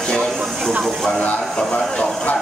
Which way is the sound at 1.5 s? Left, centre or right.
Left.